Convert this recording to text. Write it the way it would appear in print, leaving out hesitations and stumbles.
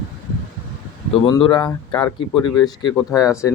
তো বন্ধুরা, কার কি পরিবেশ, কে কোথায় আছেন?